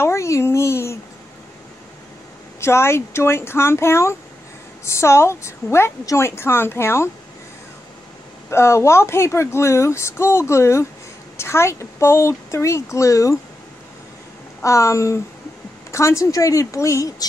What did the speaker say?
You need dry joint compound, salt, wet joint compound, wallpaper glue, school glue, Titebond 3 glue, concentrated bleach.